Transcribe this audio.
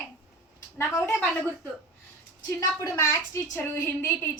నాకు ఒకటే బండ గుర్తు, చిన్నప్పుడు maths teacher, Hindi teacher.